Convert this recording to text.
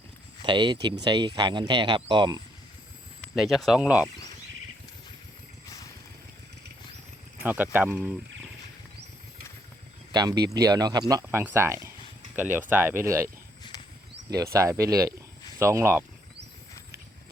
ไถถิ่มใส่ขางกันแท้ครับอ้อม ได้จักสองรอบ เฮาก็กำบีบเลี้ยวเนาะครับเนาะฝั่งซ้าย ก็เลี้ยวซ้ายไปเรื่อย เลี้ยวซ้ายไปเรื่อยสองรอบ